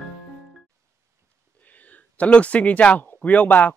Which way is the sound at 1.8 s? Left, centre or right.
Left.